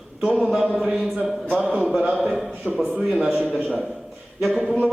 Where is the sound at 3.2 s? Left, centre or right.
Centre.